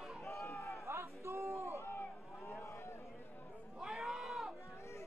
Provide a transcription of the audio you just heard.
Machst du! Feuer!